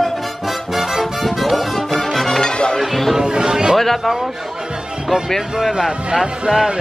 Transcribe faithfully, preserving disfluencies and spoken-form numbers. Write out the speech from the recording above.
Ahora estamos comiendo en la casa de